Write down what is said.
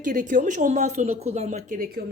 Gerekiyormuş. Ondan sonra kullanmak gerekiyormuş.